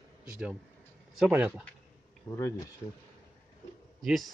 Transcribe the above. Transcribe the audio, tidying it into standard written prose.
Ждем. Все понятно? Вроде все. Есть.